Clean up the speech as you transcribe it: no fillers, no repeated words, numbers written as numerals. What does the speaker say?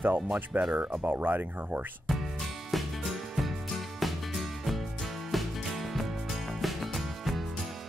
Felt much better about riding her horse.